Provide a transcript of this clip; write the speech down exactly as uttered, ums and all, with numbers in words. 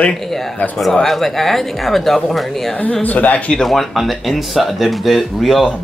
Yeah. so That's what it was. I was like, I think I have a double hernia. So the, actually the one on the inside, the, the real